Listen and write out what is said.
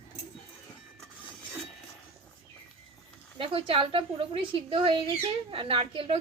দেখো চালটা পুরোপুরি সিদ্ধ হয়ে গেছে আর নারকেলটাও।